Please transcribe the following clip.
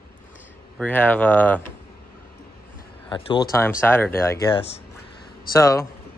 We have a tool time Saturday, I guess. So.